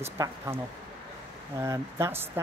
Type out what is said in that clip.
This back panel. That's